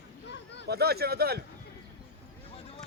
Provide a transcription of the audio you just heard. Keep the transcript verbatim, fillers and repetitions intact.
Подача на дальню.